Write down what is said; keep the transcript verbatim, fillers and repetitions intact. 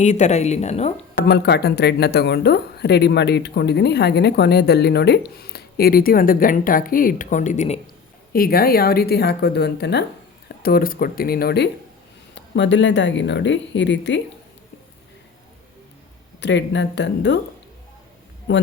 ಈ ಥರ ಇಲ್ಲಿ ನಾನು ನಾರ್ಮಲ್ ಕಾಟನ್ ಥ್ರೆಡ್ನ ತಗೊಂಡು ರೆಡಿ ಮಾಡಿ ಇಟ್ಕೊಂಡಿದ್ದೀನಿ. ಹಾಗೆಯೇ ಕೊನೆಯದಲ್ಲಿ ನೋಡಿ, ಈ ರೀತಿ ಒಂದು ಗಂಟು ಹಾಕಿ ಇಟ್ಕೊಂಡಿದ್ದೀನಿ. ಈಗ ಯಾವ ರೀತಿ ಹಾಕೋದು ಅಂತನ ತೋರಿಸ್ಕೊಡ್ತೀನಿ ನೋಡಿ. ಮೊದಲನೇದಾಗಿ ನೋಡಿ, ಈ ರೀತಿ ಥ್ರೆಡ್ನ ತಂದು.